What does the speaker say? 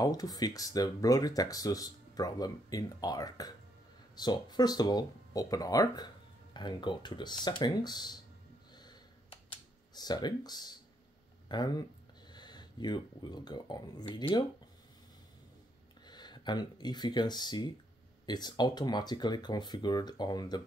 How to fix the blurry textures problem in Ark. So first of all, open Ark and go to the settings, and you will go on video. And if you can see, it's automatically configured on the